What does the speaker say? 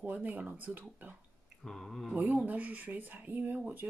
和那个冷瓷土的。我用的是水彩，因为我觉。